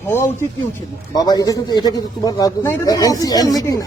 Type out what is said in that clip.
হওয়া উচিত কি উচিত না? বাবা, এটা কিন্তু তোমার রাজনৈতিক না, এটা তো official meeting না।